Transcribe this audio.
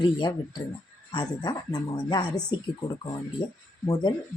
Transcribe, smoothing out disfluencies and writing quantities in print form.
ஃப்ரீயாக விட்டுருங்க. அதுதான் நம்ம வந்து அரிசிக்கு கொடுக்க வேண்டிய முதல்.